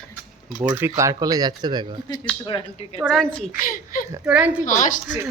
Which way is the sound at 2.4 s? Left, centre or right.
Left.